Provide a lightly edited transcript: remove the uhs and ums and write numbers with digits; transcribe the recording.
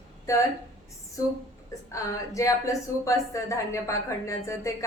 तर सूप, जे आपलं सूप असतं धान्य पाखडण्याचं, ते.